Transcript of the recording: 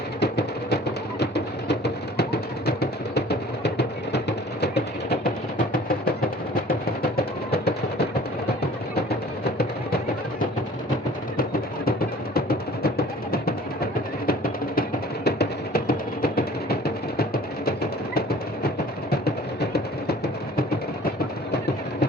(no speech)